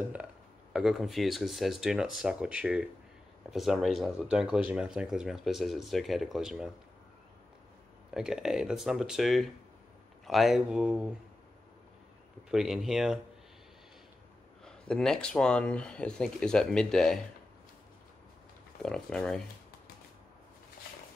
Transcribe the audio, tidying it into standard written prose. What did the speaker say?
I got confused because it says do not suck or chew. And for some reason I thought don't close your mouth, don't close your mouth, but it says it's okay to close your mouth. Okay, that's number 2. I will put it in here. The next one, I think, is at midday. Gone off memory.